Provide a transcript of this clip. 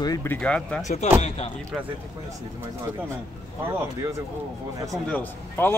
Obrigado, tá? Você também, cara. E prazer ter conhecido mais uma vez. Você também. Falou. Fica com Deus, eu vou nessa. Fica com Deus. Falou.